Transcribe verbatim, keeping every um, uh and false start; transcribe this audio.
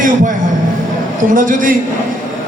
উপায় হয়। তোমরা যদি।